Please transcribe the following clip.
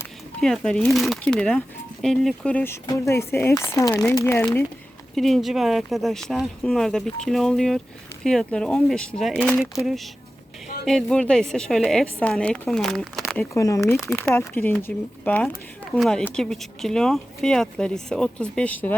Fiyatları 22 lira 50 kuruş. Burada ise efsane yerli pirinci var arkadaşlar. Bunlar da 1 kilo oluyor. Fiyatları 15 lira 50 kuruş. Evet, burada ise şöyle efsane ekonomik ithal pirinci var. Bunlar 2,5 kilo. Fiyatları ise 35 lira.